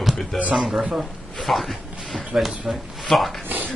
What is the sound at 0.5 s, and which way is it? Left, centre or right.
Speech, centre.